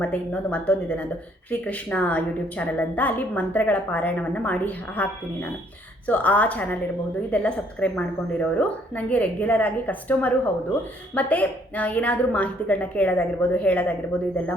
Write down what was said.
ಮತ್ತು ಇನ್ನೊಂದು ಮತ್ತೊಂದಿದೆ ನಂದು ಶ್ರೀಕೃಷ್ಣ ಯೂಟ್ಯೂಬ್ ಚಾನಲ್ ಅಂತ, ಅಲ್ಲಿ ಮಂತ್ರಗಳ ಪಾರಾಯಣವನ್ನು ಮಾಡಿ ಹಾಕ್ತೀನಿ ನಾನು. ಸೊ ಆ ಚಾನಲ್ ಇರಬಹುದು. ಇದೆಲ್ಲ ಸಬ್ಸ್ಕ್ರೈಬ್ ಮಾಡ್ಕೊಂಡಿರೋರು ನನಗೆ ರೆಗ್ಯುಲರ್ ಆಗಿ ಕಸ್ಟಮರು ಹೌದು, ಮತ್ತು ಏನಾದರೂ ಮಾಹಿತಿಗಳನ್ನ ಕೇಳೋದಾಗಿರ್ಬೋದು, ಹೇಳೋದಾಗಿರ್ಬೋದು, ಇದೆಲ್ಲ.